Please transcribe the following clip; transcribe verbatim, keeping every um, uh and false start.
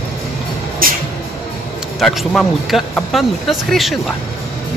Так что мамулька обмануть нас решила.